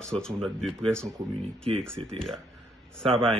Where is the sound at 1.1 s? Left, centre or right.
Right.